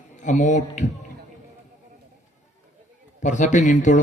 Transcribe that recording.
अमोट परसापेन इंतोड़।